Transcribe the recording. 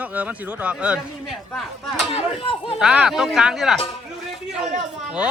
เออมันสิรุดออกเออ ตาตรงกลางนี่ล่ะ โอ้